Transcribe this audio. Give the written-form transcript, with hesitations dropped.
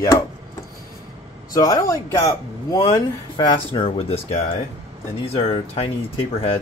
Out. So I only got one fastener with this guy, and these are tiny taper heads.